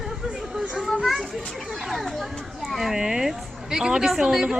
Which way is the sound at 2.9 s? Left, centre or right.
Centre.